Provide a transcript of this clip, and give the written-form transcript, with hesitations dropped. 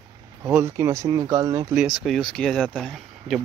Whole की machine निकालने के लिए इसको यूज़ किया जाता है। जो।